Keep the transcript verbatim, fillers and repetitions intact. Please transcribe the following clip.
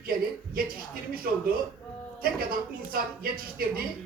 Türkiye'nin yetiştirmiş olduğu, tek adam insan yetiştirdiği.